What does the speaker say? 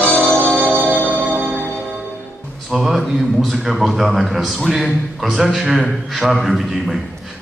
Слова і музика Богдана Красулі «Козаче, шаблю підійми».